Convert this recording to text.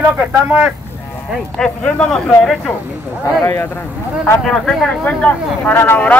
Lo que estamos es exigiendo nuestro derecho a que nos tengan en cuenta para laborar.